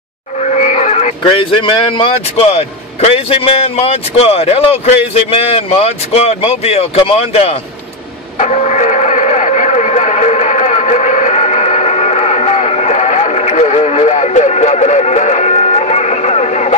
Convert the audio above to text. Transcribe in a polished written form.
Crazy Man Mod Squad. Crazy Man Mod Squad. Hello, Crazy Man Mod Squad Mobile. Come on down.